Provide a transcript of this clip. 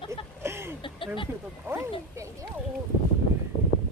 โอ้ยเปียกเดียว